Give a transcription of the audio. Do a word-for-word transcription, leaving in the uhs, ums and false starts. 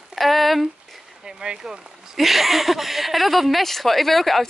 Um, Nee, maar ik ook. En dat, dat matcht gewoon. Ik ben ook een oud.